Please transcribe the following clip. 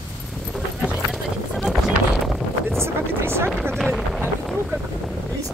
Это собака-трясяка, которая на ветру как лист.